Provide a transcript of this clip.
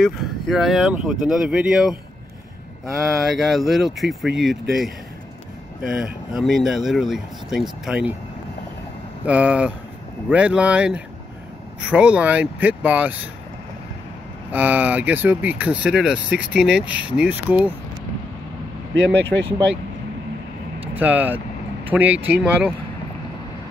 Here I am with another video. I got a little treat for you today. I mean that literally. This thing's tiny. Redline Proline Pit Boss. I guess it would be considered a 16-inch new school BMX racing bike. It's a 2018 model.